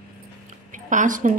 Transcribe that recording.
फिर 5 बंदे।